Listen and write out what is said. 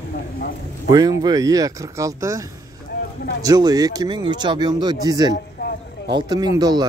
BMW E46, жылы 2003, объемдо дизель, 6000 доллар.